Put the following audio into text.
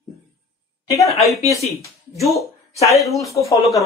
ठीक है ना, आईयूपीएसी जो सारे रूल्स को फॉलो।